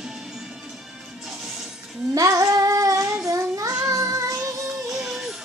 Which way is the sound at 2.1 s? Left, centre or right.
Right.